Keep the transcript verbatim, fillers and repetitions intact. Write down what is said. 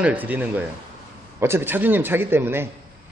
을 드리는 거예요. 어차피 차주님 차기 때문에.